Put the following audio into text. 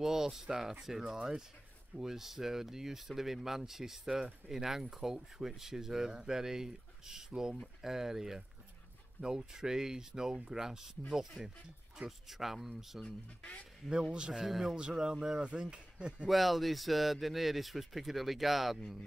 War started. Right. Was they used to live in Manchester, in Ancoats, which is a very slum area. No trees, no grass, nothing. Just trams and mills, a few mills around there, I think. Well, there's the nearest was Piccadilly Gardens.